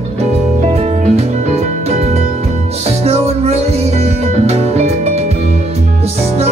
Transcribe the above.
Snow and rain. Snow.